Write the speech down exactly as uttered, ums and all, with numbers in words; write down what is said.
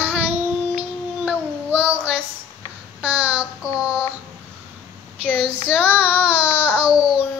حميما وغساقا جزاء.